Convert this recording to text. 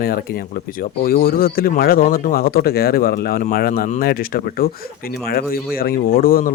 ഇറക്കി ഞാൻ കുളിപ്പിച്ചു. അപ്പോൾ ഈ ഒരു വിധത്തിൽ മഴ തോന്നിട്ടും അകത്തോട്ട് കയറി പറഞ്ഞില്ല. അവന് മഴ നന്നായിട്ട് ഇഷ്ടപ്പെട്ടു. പിന്നെ മഴ പെയ്യുമ്പോൾ ഇറങ്ങി ഓടുമോ.